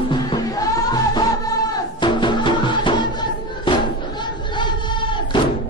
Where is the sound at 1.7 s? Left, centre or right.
Centre.